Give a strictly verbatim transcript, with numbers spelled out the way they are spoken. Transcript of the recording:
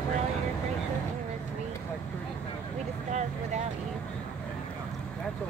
For all your great cooking this week. We'd have starved without you. That's